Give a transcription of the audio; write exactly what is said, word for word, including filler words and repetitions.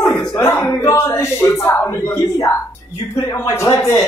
Burn the shit out of me. Give me that. You put it on my chest.